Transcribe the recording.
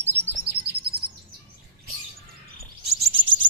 (no speech)